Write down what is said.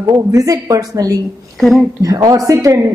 Go visit personally. Correct. Or sit and